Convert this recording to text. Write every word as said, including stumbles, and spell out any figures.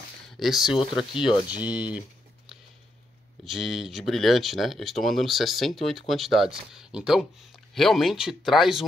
Esse outro aqui, ó, de, de, de brilhante, né? Eu estou mandando sessenta e oito quantidades. Então, realmente traz um